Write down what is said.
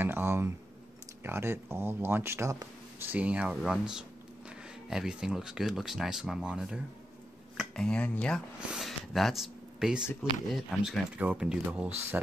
And got it all launched up, seeing how it runs. Everything looks good, looks nice on my monitor. And yeah, that's basically it. I'm just gonna have to go up and do the whole setup.